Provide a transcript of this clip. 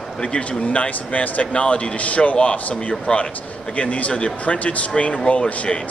But it gives you nice advanced technology to show off some of your products. Again, these are the printed screen roller shades.